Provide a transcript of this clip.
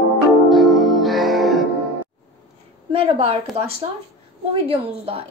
Merhaba arkadaşlar. Bu videomuzda